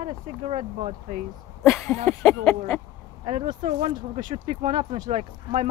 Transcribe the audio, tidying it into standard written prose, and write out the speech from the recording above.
Had a cigarette butt phase. Now she's over. And it was so wonderful because she would pick one up and she's like, my